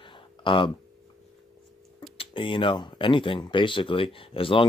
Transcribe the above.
You know, anything basically, as long